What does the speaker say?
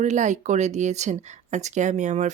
Like করে দিয়েছেন। আজকে আমি আমার।